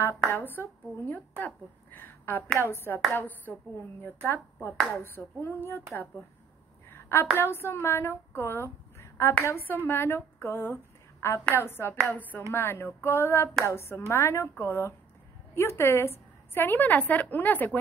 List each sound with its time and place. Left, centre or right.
0.3 s a woman's voice: left
6.9 s a sound: left
7.3 s a woman's voice: left